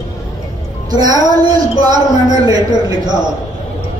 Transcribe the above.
43 बार मैंने लेटर लिखा।